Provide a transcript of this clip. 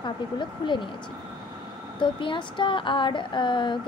পাপড়িগুলো খুলে নিয়েছি। তো পেঁয়াজটা আর